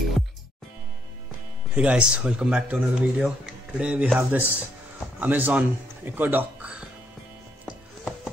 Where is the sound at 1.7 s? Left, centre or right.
Centre.